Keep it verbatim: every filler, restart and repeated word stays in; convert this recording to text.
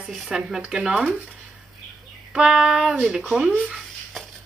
Cent mitgenommen. Basilikum.